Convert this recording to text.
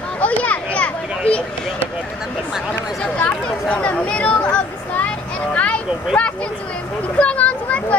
Oh yeah. He got him in the middle of the slide, and I crashed into him. He clung onto my foot.